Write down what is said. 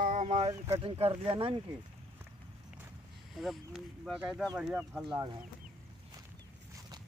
हमारी कटिंग कर दिया ना इनकी, मतलब बाकायदा बढ़िया फल लाग है।